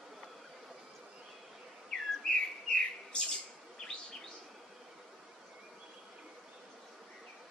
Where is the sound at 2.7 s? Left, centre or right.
Left.